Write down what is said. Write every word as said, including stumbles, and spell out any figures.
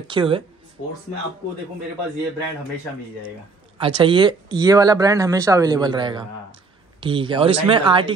रखे हुए। स्पोर्ट्स में आपको देखो मेरे पास ये ब्रांड हमेशा मिल जाएगा। अच्छा, ये ये वाला ब्रांड हमेशा अवेलेबल रहेगा। हाँ। ठीक है। और इसमें आर्टिकल।